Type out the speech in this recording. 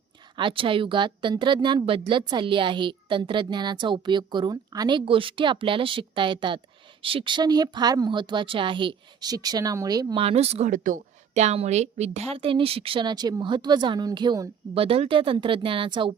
आजच्या युगात तंत्रज्ञान बदलत चालले आहे. तंत्रज्ञानाचा उपयोग करून अनेक गोष्टी आपल्याला शिकता येतात. शिक्षण हे फार महत्त्वाचे आहे. शिक्षणामुळे माणूस घडतो. त्यामुळे विद्यार्थ्यांनी शिक्षणाचे महत्त्व जाणून घेऊन बदलत्या तंत्रज्ञानाचा.